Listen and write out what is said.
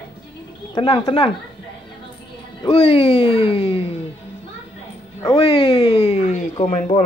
Tendang, tendang. Wih. Wih, ko main bola.